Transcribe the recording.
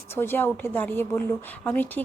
সোজা উঠে দাঁড়িয়ে বলল, আমি ঠিক।